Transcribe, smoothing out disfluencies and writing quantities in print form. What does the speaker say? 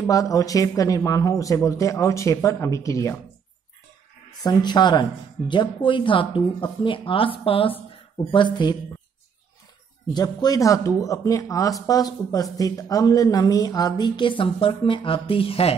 बाद अवक्षेप का निर्माण हो उसे बोलते हैं अवक्षेपण अभिक्रिया। संक्षारण, जब कोई धातु अपने आसपास उपस्थित जब कोई धातु अपने आसपास उपस्थित अम्ल, नमी आदि के संपर्क में आती है।